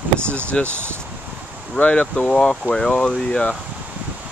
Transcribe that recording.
This is just right up the walkway, all the